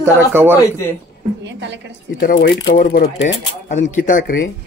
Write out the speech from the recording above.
ಈ ಥರ white cover ಬರುತ್ತೆ, ಅದನ್ನ ಕಿತ್ತಾಕ್ರಿ.